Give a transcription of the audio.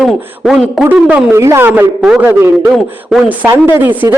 உன் குடும்பம் இல்லாமல் போக வேண்டும், உன் சந்ததி.